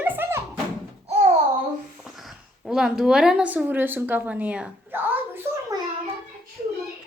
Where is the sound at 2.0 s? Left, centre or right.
Centre.